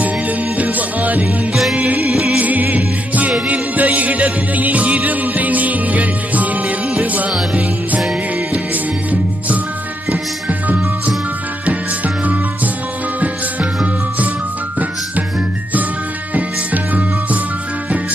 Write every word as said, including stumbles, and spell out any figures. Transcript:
எழுந்து வாருங்கள், எரிந்த இடத்தில் இருந்து நீங்கள் நிமிர்ந்து வாருங்கள்.